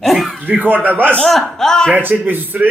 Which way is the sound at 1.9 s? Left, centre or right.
Right.